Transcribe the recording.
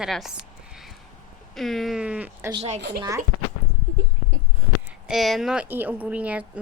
Teraz żegnać. No i ogólnie.